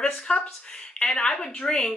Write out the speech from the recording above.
cups, and I would drink.